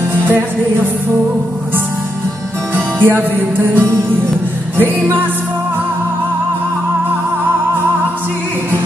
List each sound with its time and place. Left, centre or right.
0.1 s music: right
2.7 s music: right